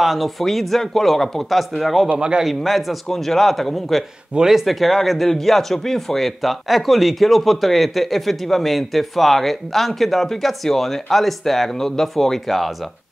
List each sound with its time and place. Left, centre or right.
0.0 s speech: centre
2.1 s a man's voice: right
2.4 s speech: centre
4.4 s speech: centre
4.6 s speech: centre